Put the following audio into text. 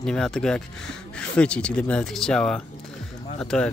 Nie miała tego jak chwycić, gdyby nawet chciała. A to jak